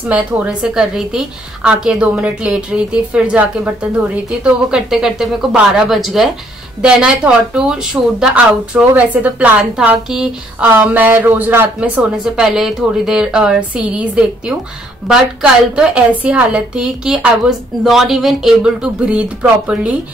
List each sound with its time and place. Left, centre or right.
0.1 s a woman's voice: centre
8.7 s a woman's voice: centre
10.6 s speech: right
12.2 s a woman's voice: centre
15.7 s a woman's voice: centre